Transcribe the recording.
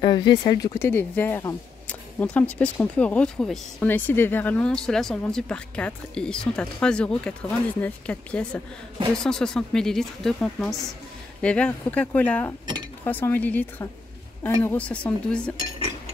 Vaisselle du côté des verres. Montrer un petit peu ce qu'on peut retrouver. On a ici des verres longs, ceux-là sont vendus par 4 et ils sont à 3,99 €, 4 pièces, 260 ml de contenance. Les verres Coca-Cola, 300 ml, 1,72 €.